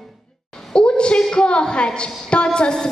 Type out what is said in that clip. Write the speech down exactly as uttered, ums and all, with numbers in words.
Uczy kochać to, co.